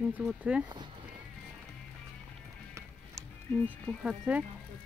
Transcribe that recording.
Złoty. Miś puchaty.